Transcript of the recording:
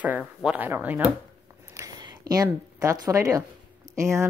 Or what, I don't really know. And that's what I do. And